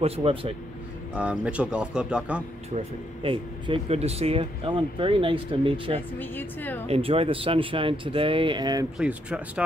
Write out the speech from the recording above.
What's the website? mitchellgolfclub.com. Terrific. Hey, Jake, good to see you. Ellen, very nice to meet you. Nice to meet you too. Enjoy the sunshine today, and please stop